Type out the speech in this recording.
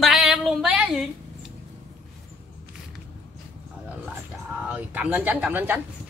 Tay em luôn bé gì? Là trời, cầm lên tránh, cầm lên tránh.